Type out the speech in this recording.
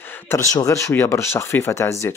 ترشوا غير شوية برشه خفيفة تاع الزيت.